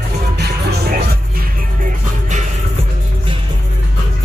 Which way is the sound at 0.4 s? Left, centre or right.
Right.